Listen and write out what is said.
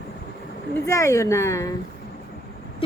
তুমি যাইও না।